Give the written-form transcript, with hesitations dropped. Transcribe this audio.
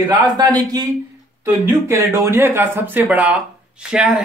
राजधानी की, तो न्यू कैलेडोनिया का सबसे बड़ा शहर।